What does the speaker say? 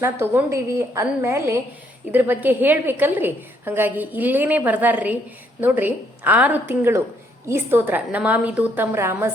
ತಗೊಂಡೀವಿ ಅಂದಮೇಲೆ ಇದ್ರ ಬಗ್ಗೆ ಹೇಳ್ಬೇಕಲ್ರಿ. ಹಾಗಾಗಿ ಇಲ್ಲೇನೆ ಬರ್ದಾರ್ರಿ ನೋಡ್ರಿ. 6 ತಿಂಗಳು ಈ ಸ್ತೋತ್ರ ನಮಾಮಿ ದೂತಂ ರಾಮ.